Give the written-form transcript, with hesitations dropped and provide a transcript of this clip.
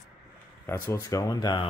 That's what's going down.